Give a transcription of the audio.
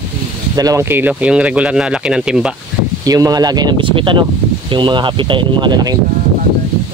2 kilo, yung regular na laki ng timba. Yung mga lagay ng biskwit ano, yung mga happy yung mga lalaking.